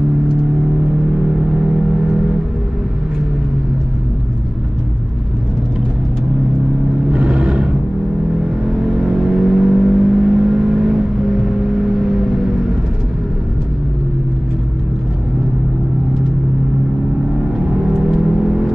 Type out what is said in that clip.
(no speech)